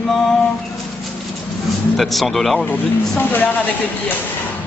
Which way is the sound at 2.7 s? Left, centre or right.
Left.